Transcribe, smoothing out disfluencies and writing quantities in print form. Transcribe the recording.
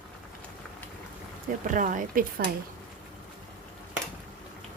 เรียบร้อยปิดไฟ